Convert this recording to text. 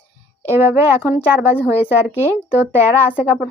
এভাবে এখন 4 বাজ হয়েছে আর কি। তো তেরা আছে কাপড়।